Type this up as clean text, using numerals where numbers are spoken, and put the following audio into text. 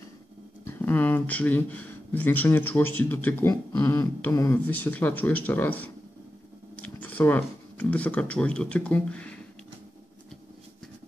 Czyli zwiększenie czułości dotyku. To mamy w wyświetlaczu jeszcze raz. Wysoka czułość dotyku.